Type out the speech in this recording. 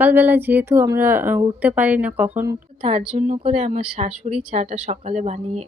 সকালবেলা যেহেতু আমরা উঠতে পারি না কখন, তার জন্য করে আমার শাশুড়ি চাটা সকালে বানিয়ে।